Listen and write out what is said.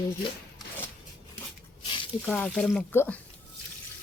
ఈ కాకర మొక్క.